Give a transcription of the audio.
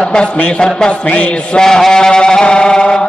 सर्पस्मै सर्पस्मै स्वाहा।